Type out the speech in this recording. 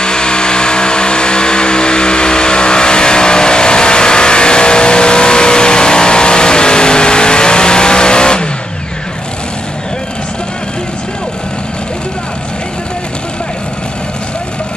Het staat niet stil. Inderdaad, in de 90 mei.